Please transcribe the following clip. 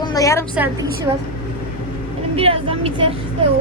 Bunda yarım saatlik işi var. Benim birazdan biter.